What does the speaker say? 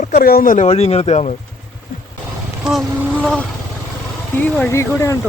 അറിയാവുന്നല്ലേ വഴി ഇങ്ങനത്തെയാന്ന്. ഈ വഴി കൂടെയാണ്.